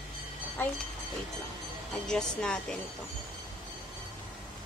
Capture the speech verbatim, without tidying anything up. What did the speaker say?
Ay, wait lang. Adjust natin to.